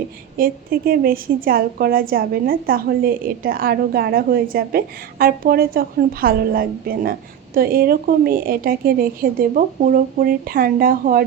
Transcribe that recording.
এর থেকে বেশি জাল করা যাবে না, তাহলে এটা আরও গাঢ় হয়ে যাবে আর পরে তখন ভালো লাগবে না। তো এরকমই এটাকে রেখে দেব পুরোপুরি ঠান্ডা হওয়ার।